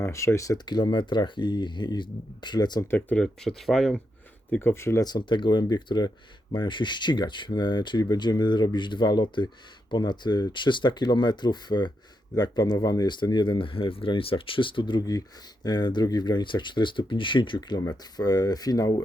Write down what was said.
600 kilometrach i przylecą te, które przetrwają, tylko przylecą te gołębie, które mają się ścigać. Czyli będziemy robić dwa loty ponad 300 km. Jak planowany jest ten jeden w granicach 300, drugi w granicach 450 km. Finał.